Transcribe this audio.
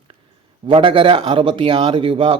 വടകര 66 രൂപ.